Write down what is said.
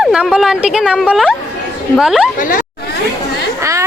নাম বলো আন্টিকে, নাম বলো, বলো।